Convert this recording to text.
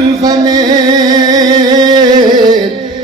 Tolfame.